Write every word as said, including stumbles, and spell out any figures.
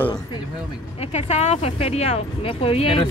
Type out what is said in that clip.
Sí. Ayer fue domingo. Es que el sábado fue feriado, me fue bien.